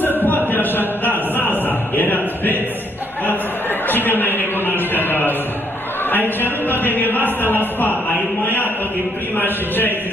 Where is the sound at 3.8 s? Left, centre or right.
Left.